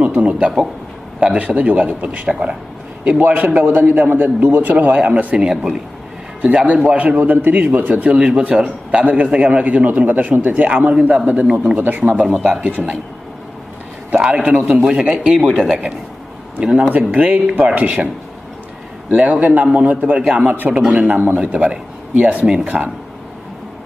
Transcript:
নতুন অধ্যাপক, তাদের সাথে যোগাযোগ প্রতিষ্ঠা করা। এই বয়সের ব্যবধান যদি আমাদের 2 বছর হয় আমরা সিনিয়র বলি। তো যাদের বয়সের ব্যবধান 30 বছর 40 বছর, তাদের কাছ থেকে আমরা কিছু নতুন কথা শুনতে চাই। আমার কিন্তু আপনাদের নতুন কথা শোনাবার মতো আর কিছু নাই। তো আরেকটা নতুন বই শেখাই, এই বইটা দেখেন, এটার নাম হচ্ছে গ্রেট পার্টিশন। লেখকের নাম মনে হতে পারে কি আমার ছোট বোনের নাম মনে হতে পারে, ইয়াসমিন খান।